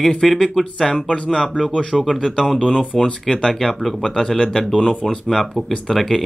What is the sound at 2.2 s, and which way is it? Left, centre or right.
Speech, centre.